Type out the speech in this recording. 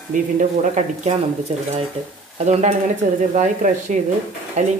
ബീഫിന്റെ കൂടെ കടിക്കാം നമുക്ക് ചെറുതായിട്ട്. അതുകൊണ്ടാണ് ഇങ്ങനെ ചെറുതായി ക്രഷ് ചെയ്ത്, അല്ലെങ്കിൽ.